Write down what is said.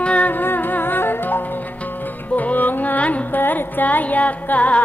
Bongan percaya ka.